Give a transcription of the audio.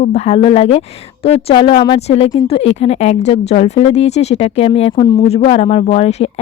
খুব ভালো লাগে। তো চলো, আমার ছেলে কিন্তু এখানে এক জগ জল ফেলে দিয়েছে, সেটাকে আমি এখন মুছবো। আর আমার বর এসে